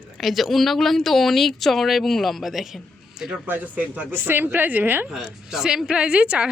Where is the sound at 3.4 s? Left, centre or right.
Right.